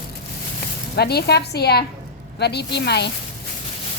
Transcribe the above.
สวัสดีครับเสียสวัสดีปีใหม่